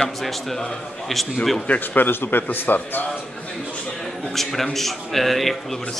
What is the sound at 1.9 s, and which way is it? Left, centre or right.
A man's voice, left.